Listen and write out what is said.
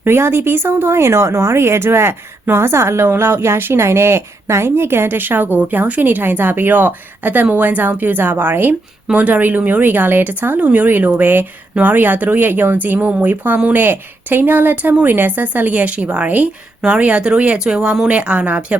နွေရာသီပြီးဆုံးသွားရင်တော့နွားတွေအတွက်နွားစာအလုံလောက်ရရှိနိုင်တဲ့နိုင်မြစ်ကမ်းတစ်လျှောက်ကိုပြောင်းရွှေ့နေထိုင်ကြပြီးတော့အသက်မွေးဝမ်းကျောင်းပြုကြပါတယ်။မွန်ဒါရီလူမျိုးတွေကလည်းတခြားလူမျိုးတွေလိုပဲနွားတွေကသူတို့ရဲ့ယုံကြည်မှုမွေးဖွားမှုနဲ့ထိမ်းမြားလက်ထပ်မှုတွေနဲ့ဆက်ဆက်လျက်ရှိပါတယ်။နွားတွေကသူတို့ရဲ့ကြွယ်ဝမှုနဲ့အာဏာဖြစ်